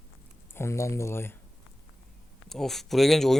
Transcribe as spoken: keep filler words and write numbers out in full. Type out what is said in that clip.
Ondan dolayı. Of, buraya gelince oyun